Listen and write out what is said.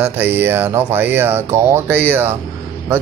Thì nó phải có cái.